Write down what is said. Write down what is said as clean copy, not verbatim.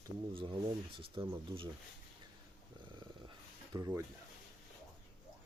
Тому загалом система дуже природня.